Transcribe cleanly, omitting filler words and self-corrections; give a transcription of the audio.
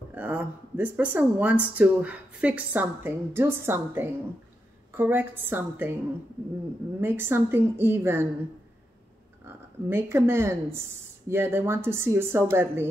This person wants to fix something, do something, correct something, make something even, make amends. Yeah, they want to see you so badly.